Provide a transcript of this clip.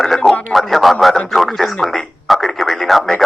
మధ్య వాగ్వాదం చోటు చేసుకుంది. అక్కడికి వెళ్లిన మెగా.